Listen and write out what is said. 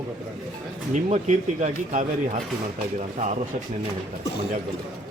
ನಿಮ್ಮ ಕೀರ್ತಿಗಾಗಿ ಕಾವೇರಿ ಆರತಿ ಮಾಡ್ತಾ ಇದ್ದೀರಾ ಅಂತ ಆರೋಷಕ್ಕೆ ನಿನ್ನೆ ಹೇಳ್ತಾರೆ ಮಂಡ್ಯಕ್ಕೆ ಬಂದು.